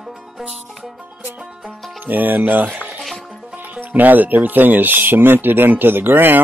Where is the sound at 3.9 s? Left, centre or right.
Right.